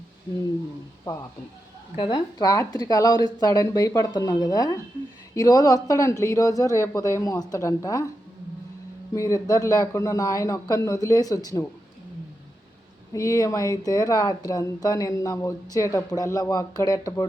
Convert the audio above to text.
పాపం కదా, రాత్రి కలవరిస్తాడని భయపడుతున్నావు కదా. ఈరోజు వస్తాడంట, ఈరోజు రేపు ఉదయం వస్తాడంట. మీరిద్దరు లేకుండా నా ఆయన ఒక్కరిని వదిలేసి వచ్చినావు. ఏమైతే రాత్రి అంతా నిన్న వచ్చేటప్పుడల్లా ఒక్కడెట్ట.